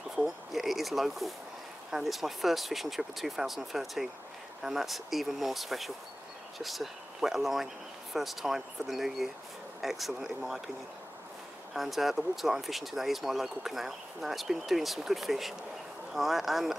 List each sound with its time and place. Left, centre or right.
0.1 s a sound: centre
1.9 s speech: centre
11.7 s speech: centre